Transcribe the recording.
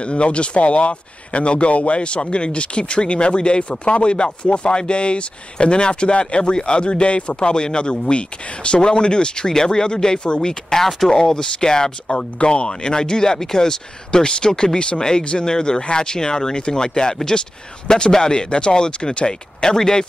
And they'll just fall off and they'll go away. So I'm going to just keep treating him every day for probably about 4 or 5 days. And then after that, every other day for probably another week. So what I want to do is treat every other day for a week after all the scabs are gone. And I do that because there still could be some eggs in there that are hatching out or anything like that. But just, that's about it. That's all it's going to take. Every day.